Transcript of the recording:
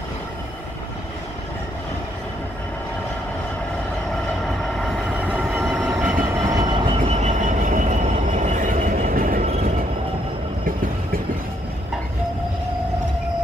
(no speech)